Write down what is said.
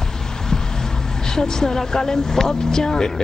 Շատ շնորհակալ եմ, պապ ջան։